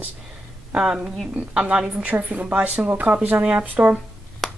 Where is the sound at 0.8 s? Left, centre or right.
Centre.